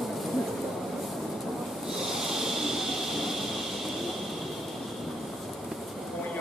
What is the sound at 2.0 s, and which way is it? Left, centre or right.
Vehicle, centre.